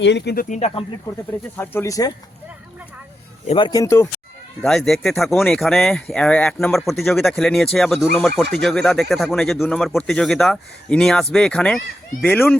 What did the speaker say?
ইনি কিন্তু তিনটা কমপ্লিট করতে পেরেছে 47-এ। এবার কিন্তু গাইজ দেখতে থাকুন, এখানে 1 নম্বর প্রতিযোগিতা খেলে নিয়েছে, আবার 2 নম্বর প্রতিযোগিতা দেখতে থাকুন। এই যে 2 নম্বর প্রতিযোগিতা, ইনি আসবে এখানে বেলুন।